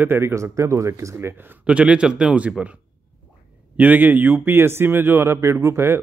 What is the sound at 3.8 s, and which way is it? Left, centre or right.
Speech, right.